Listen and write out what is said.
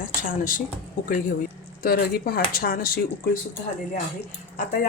छान अशी उकळी घेऊया. तर ही पहा, छान अशी उकळीसुद्धा आलेली आहे. आता या.